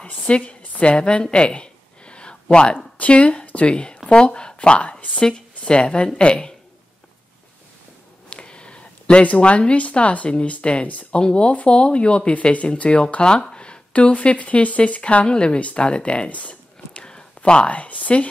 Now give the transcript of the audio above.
6, 7, 8. 1, 2, 3, 4, 5, 6, 7, 8. There's one restart in this dance. On wall 4, you will be facing 3 o'clock, 2:56 count, then restart the dance. 5, 6,